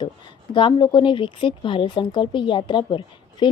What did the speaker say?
ગામ લોકોને વિકસિત ભારત સંકલ્પ યાત્રા પર.